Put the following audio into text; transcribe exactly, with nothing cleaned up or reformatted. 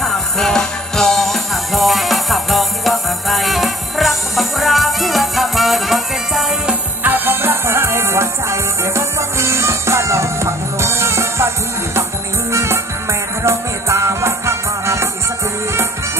ข้ามคลองคลองข้ามคลองข้ามคลองที่ว่างห่างไกลรักบักราที่ว่าข้ามาด้วยความเต็มใจเอาความรักมาให้ขวัญใจเดี๋ยวคนหวังดีบ้านน้องฝั่งทางโน้นบ้านพี่อยู่ฝั่งทางนี้แม่ทนองเมตตาไว้ข้ามมาหาพี่สักที